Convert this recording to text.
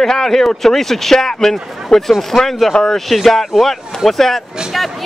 Out here with Teresa Chapman with some friends of hers. She's got what? What's that? We've got